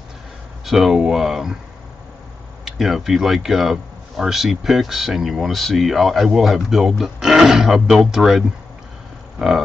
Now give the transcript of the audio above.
So, you know, if you like RC pics and you want to see, I will have a build thread.